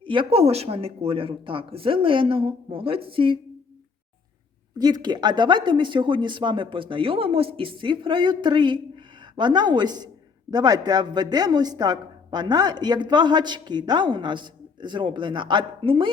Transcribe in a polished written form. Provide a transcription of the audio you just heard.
Якого ж вони кольору? Так, зеленого. Молодці. Дітки, а давайте ми сьогодні з вами познайомимось із цифрою 3. Вона ось, давайте обведемось так, вона як два гачки, да, у нас зроблена. А ну, ми